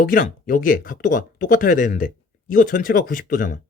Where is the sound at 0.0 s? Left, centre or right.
Left.